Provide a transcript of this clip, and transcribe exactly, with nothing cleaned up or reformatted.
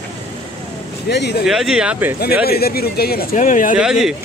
श्रेया जी इधर। श्रेया जी यहाँ पे। श्रेया जी। इधर भी रुक जाइए ना। श्रेया जी।